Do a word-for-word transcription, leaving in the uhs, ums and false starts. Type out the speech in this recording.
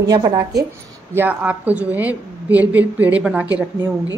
बना के या आपको जो है बेल बेल पेड़े बना के रखने होंगे।